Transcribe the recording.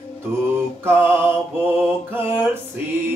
तुका वोगळसी.